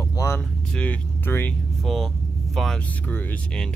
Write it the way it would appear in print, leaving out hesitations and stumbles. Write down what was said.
1, 2, 3, 4, 5 screws in.